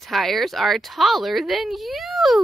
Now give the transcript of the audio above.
Tires are taller than you.